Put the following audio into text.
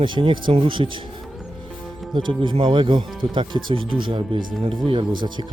One się nie chcą ruszyć do czegoś małego, to takie coś duże albo je zdenerwuje, albo zaciekawi.